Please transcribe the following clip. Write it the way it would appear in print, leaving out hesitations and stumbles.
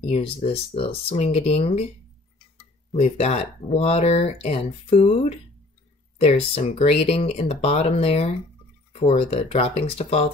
Use this little swing-a-ding. We've got water and food. There's some grating in the bottom there for the droppings to fall.